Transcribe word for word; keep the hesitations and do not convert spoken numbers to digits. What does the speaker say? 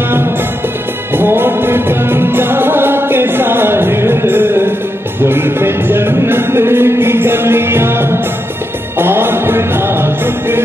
होठ गंगा के साहिल, जुल्फ़ जन्नत की गलियां, आँख नाजुक।